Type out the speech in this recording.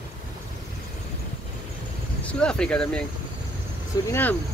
Sudáfrica también. Surinam.